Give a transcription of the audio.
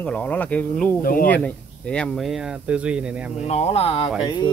Của nó là cái lu tự nhiên này. Thì em mới tư duy nên em mới nó là cái.